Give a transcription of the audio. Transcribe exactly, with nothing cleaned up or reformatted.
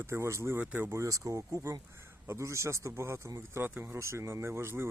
Те важливе, те обов'язково купимо. А дуже часто багато ми тратимо грошей на неважливе.